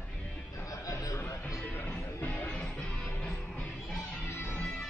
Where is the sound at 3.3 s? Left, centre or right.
Left.